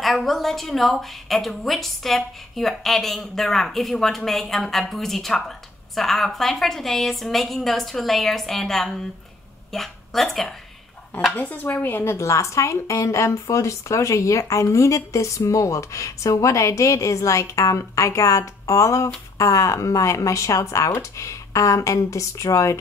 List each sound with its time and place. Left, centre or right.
0.0 s a woman's voice: centre
11.3 s speech: left